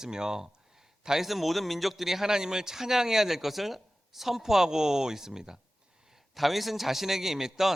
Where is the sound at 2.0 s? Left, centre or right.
Centre.